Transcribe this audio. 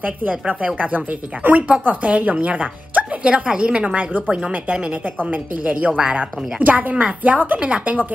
Sexy del profe de educación física. Muy poco serio, mierda. Yo prefiero salirme nomás del grupo y no meterme en este conventillerío barato, mira. Ya demasiado que me la tengo que